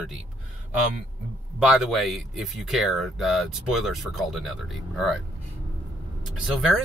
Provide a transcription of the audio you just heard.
Netherdeep. By the way, if you care, spoilers for Call to Netherdeep. All right. So Varen